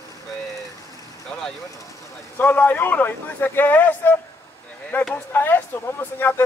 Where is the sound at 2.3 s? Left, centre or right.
Left.